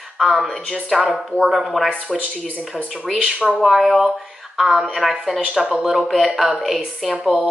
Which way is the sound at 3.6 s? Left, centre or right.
Centre.